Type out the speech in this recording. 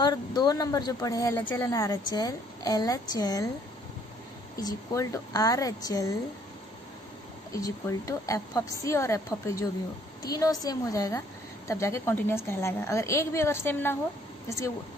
और 2 नंबर जो पढ़े हैं LHL and RHL, LHL is equal to RHL is equal to f of c और F of ए जो भी हो, तीनों सेम हो जाएगा तब जाके कॉन्टिन्यूस कहलाएगा। अगर एक भी अगर सेम ना हो, जैसे।